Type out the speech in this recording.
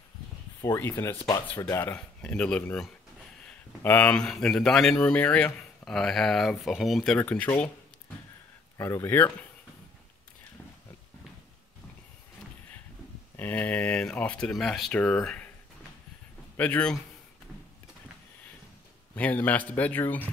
4 Ethernet spots for data in the living room. In the dining room area, I have a home theater control right over here. And off to the master bedroom. I'm here in the master bedroom.